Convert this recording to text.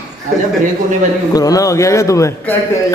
आजा, ब्रेक होने वाली होगी। कोरोना हो गया क्या तुम्हें?